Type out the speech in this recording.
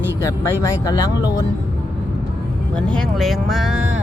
นี่ก็ใบไม้กำลังโลน เหมือนแห้งแล้งมา